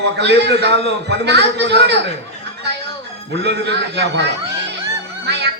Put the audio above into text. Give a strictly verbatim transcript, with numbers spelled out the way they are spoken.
ఒక లేపితే చాలు, పది మంది పట్టుకొని లేపండి. అక్కయో. బుల్డోజర్ లేపినట్టు లేపాలా? మా.